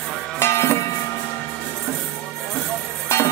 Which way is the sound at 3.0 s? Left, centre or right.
Left.